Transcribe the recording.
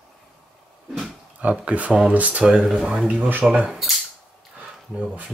Abgefahrenes Teil der Einlieferscholle.